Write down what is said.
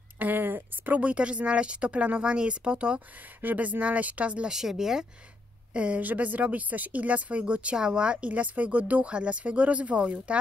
Spróbuj też znaleźć, to planowanie jest po to, żeby znaleźć czas dla siebie, żeby zrobić coś i dla swojego ciała, i dla swojego ducha, dla swojego rozwoju, tak?